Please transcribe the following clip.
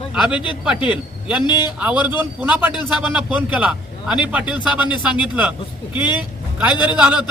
अभिजित पाटील यांनी आवर्जून पुन्हा पाटील साहेबांना फोन केला आणि पाटील साहेबांनी सांगितलं की काय जरी झालं.